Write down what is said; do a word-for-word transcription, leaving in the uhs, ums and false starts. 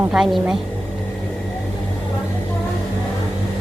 ท้ายมีไหม